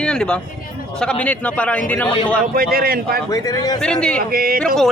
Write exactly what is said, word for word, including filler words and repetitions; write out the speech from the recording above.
Yan, di ba? Sa kabinet na para hindi na magbuhat. Oh, pwede rin. Pag, Pwede rin yan. Pero hindi, Pag pero.